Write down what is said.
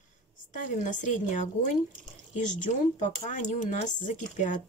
Ставим на средний огонь и ждем, пока они у нас закипят.